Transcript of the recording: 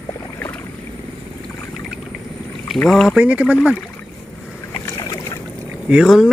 Wow, apa ini teman-teman? Iron.